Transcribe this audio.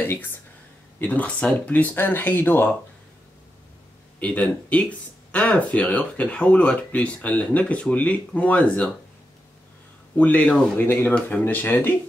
X. إذا خص هاد plus 1 نحيدوها. إذا x inférieur، كنحولوا هاد plus 1 لهنا كتولي moins 1. ولا الا ما بغينا، الا ما فهمناش هادي.